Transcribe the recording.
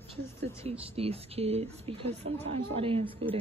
Just to teach these kids, because sometimes while they're in school, they